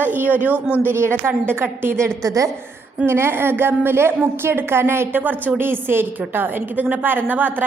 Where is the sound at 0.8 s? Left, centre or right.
Right.